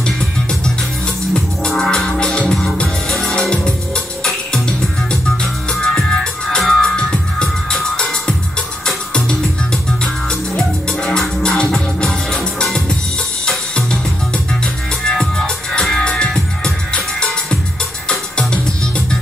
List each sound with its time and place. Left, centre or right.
0.0 s music: centre
14.3 s music: centre